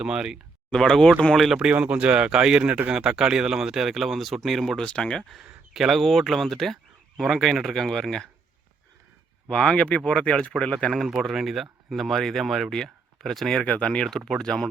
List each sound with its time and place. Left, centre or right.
0.0 s speech: centre
0.7 s speech: centre
1.5 s speech: right
2.9 s speech: centre
4.8 s speech: centre
5.4 s speech: centre
9.5 s speech: centre
11.2 s speech: centre
13.7 s speech: left